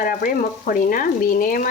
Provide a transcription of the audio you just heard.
આપણે મગફળીના બીને એમાં.